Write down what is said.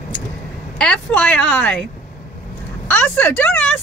FYI. Also, don't ask